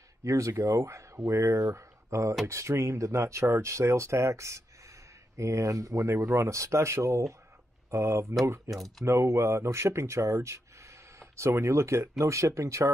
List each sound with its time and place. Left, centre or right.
0.2 s speech: right
8.6 s speech: centre
9.0 s speech: right